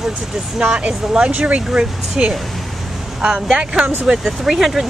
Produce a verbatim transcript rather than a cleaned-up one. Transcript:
It does not, is the Luxury Group two. Um, that comes with the three hundred.